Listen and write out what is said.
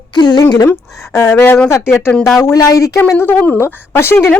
ഇല്ലെങ്കിലും വേദന തട്ടിയിട്ടുണ്ടാവൂലായിരിക്കാം എന്ന് തോന്നുന്നു. പക്ഷേങ്കിലും.